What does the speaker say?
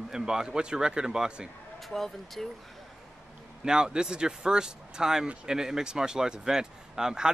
In boxing? What's your record in boxing? 12-2. Now, this is your first time in a mixed martial arts event. How